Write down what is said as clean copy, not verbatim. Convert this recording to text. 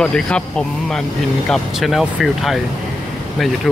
วัสดีครับผมมันพินกับ Channel ฟิลไทย ใน YouTube.